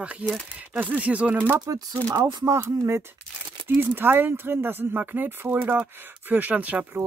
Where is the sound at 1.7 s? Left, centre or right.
Right.